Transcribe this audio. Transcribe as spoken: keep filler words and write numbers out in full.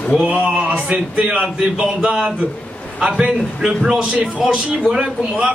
Wow, c'était la débandade. À peine le plancher franchi, voilà qu'on me.